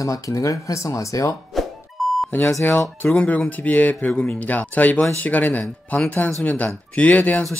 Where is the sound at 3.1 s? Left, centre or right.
Centre.